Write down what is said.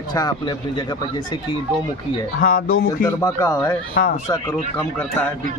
अच्छा अपने अपनी जगह पर, जैसे कि दो मुखी है। हाँ, दो मुखी। दरबा का है। हाँ। गुस्सा क्रोध कम करता है।